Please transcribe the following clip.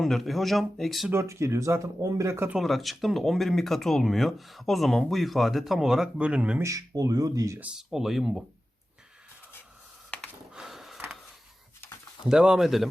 14. Hocam eksi 4 geliyor. Zaten 11'e katı olarak çıktım da 11'in bir katı olmuyor. O zaman bu ifade tam olarak bölünmemiş oluyor diyeceğiz. Olayım bu. Devam edelim.